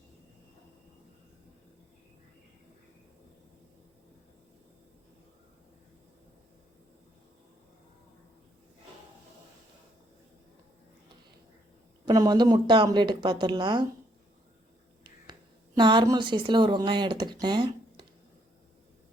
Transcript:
இப்போ நம்ம வந்து முட்டை ஆம்லேட்டுக்கு பார்த்துடலாம். நார்மல் சைஸில் ஒரு வெங்காயம் எடுத்துக்கிட்டேன்.